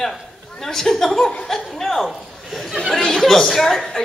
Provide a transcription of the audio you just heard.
No, no, no. What are you going to start?